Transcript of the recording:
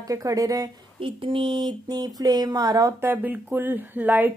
के खड़े रहे, इतनी इतनी फ्लेम आ रहा होता है, बिल्कुल लाइट।